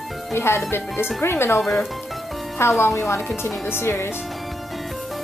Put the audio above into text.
We had a bit of a disagreement over how long we want to continue the series.